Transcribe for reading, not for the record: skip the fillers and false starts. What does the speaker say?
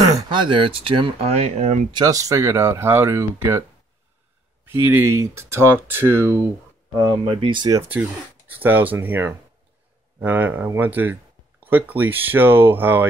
Hi there, it's Jim. I am just figured out how to get PD to talk to my BCF2000 here. And I want to quickly show how I